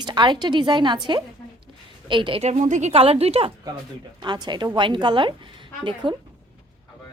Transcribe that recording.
আরেকটা ডিজাইন আছে এইটা, এটার মধ্যে কি কালার দুইটা? কালার দুইটা। আচ্ছা, এটা ওয়াইন কালার দেখুন।